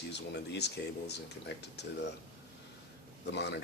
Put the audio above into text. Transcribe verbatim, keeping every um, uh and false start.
Use one of these cables and connect it to the, the monitor.